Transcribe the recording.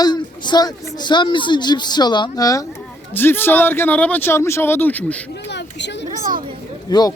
Sen misin cips çalan? He? Cips çalarken araba çarpmış, havada uçmuş. Birol abi, kuş alır mısın? Yok.